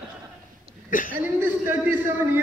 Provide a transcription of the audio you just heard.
And in this 37